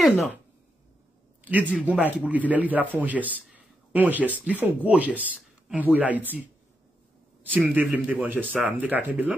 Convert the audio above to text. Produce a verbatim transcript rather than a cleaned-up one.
Un an. Li di l gon bagay ki pou l rive, lè l rive l ap fè yon jès. On jès. Li fè yon gwo jès. M voye l Ayiti. Si m te vle m te pran jès sa, m te ka kenbe l.